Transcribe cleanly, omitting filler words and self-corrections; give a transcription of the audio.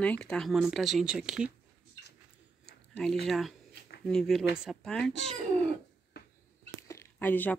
Né, que tá arrumando pra gente aqui. Aí ele já nivelou essa parte. Aí ele já